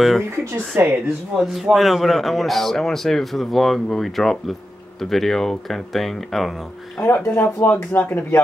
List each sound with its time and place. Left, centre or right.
0.7 s speech: right
1.4 s a man's voice: centre
7.0 s speech: left